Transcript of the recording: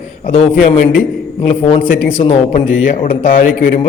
അത് ഓഫ് ചെയ്യാൻ വേണ്ടി നിങ്ങൾ ഫോൺ സെറ്റിങ്സ് ഒന്ന് ഓപ്പൺ ചെയ്യുക. അവിടെ താഴേക്ക് വരുമ്പോൾ